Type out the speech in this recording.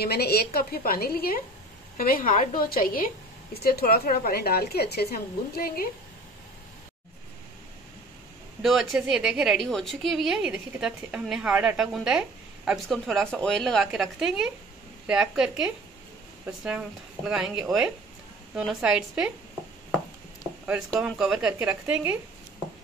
ये मैंने 1 कप ही पानी लिया है। हमें हार्ड डो चाहिए, इसलिए थोड़ा थोड़ा पानी डाल के अच्छे से हम गूंद लेंगे। डो अच्छे से ये देखिए रेडी हो चुकी हुई है। ये देखिए कितना हमने हार्ड आटा गूंदा है। अब इसको हम थोड़ा सा ऑयल लगा के रख देंगे रैप करके। बस हम लगाएंगे ऑयल दोनों साइड्स पे और इसको हम कवर करके रख देंगे।